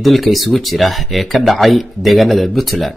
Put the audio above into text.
Dilka isugu jira ee ka dhacay deegaanada Puntland.